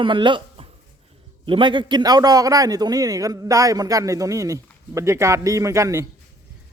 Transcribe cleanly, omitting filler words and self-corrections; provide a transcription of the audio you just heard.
มันเลอะ หรือไม่ก็กินเอาดอก็ได้นี่ตรงนี้นี่ก็ได้เหมือนกันนี่ตรงนี้นี่ บรรยากาศดีเหมือนกันนี่